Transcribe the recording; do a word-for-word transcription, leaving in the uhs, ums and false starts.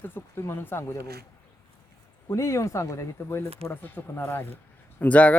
चुकतोय म्हणून सांगू द्या बघू, कुणी येऊन सांगू द्या, इथं बैल थोडासा चुकणार आहे. जागा.